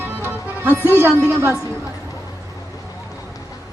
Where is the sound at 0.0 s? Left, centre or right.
Right.